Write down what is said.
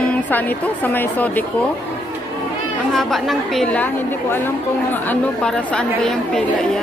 Saan ito? Sa may Sodico. Ang haba ng pila, hindi ko alam kung ano para saan ba yung pila yan.